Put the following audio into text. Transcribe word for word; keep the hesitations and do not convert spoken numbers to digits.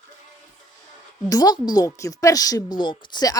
Двох блоків. Перший блок — це.